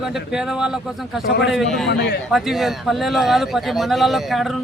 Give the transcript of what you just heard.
అంటే పేదవాళ్ళ కోసం కష్టపడే వ్యక్తి, ప్రతి పల్లెలో కాదు ప్రతి మండలాల్లో క్యాడర్.